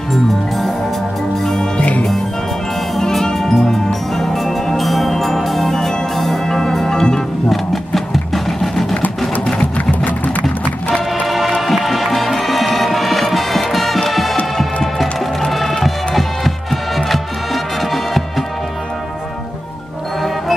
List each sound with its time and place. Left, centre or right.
0.1 s music: centre
3.0 s music: centre
7.4 s a sound: centre
9.6 s music: left
11.2 s music: centre